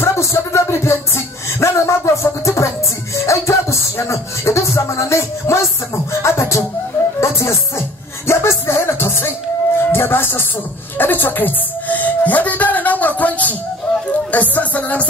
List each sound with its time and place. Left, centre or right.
0.0 s music: left
6.2 s beatboxing: left
7.2 s music: left